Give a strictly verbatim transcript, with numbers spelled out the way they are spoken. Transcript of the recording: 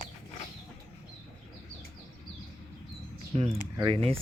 Hmm, hari ini.